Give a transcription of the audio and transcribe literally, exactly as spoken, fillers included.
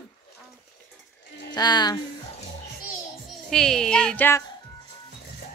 자, 시작.